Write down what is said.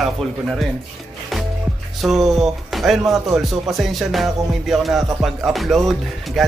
Shuffle ko na rin. So, ayun mga tol. So, pasensya na kung hindi ako nakakapag-upload. God.